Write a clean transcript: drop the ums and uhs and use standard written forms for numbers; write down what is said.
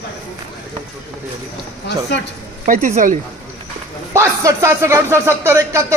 35 झाली. 65, 66, 68, 70, 71.